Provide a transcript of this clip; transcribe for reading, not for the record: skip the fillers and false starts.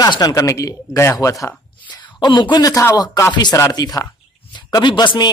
स्नान करने के लिए गया हुआ था। और मुकुंद था वह काफी शरारती था। कभी बस में।